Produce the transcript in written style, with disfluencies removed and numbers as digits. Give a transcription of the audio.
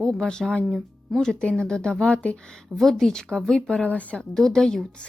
По бажанню. Можете й не додавати. Водичка випарилася, додаю.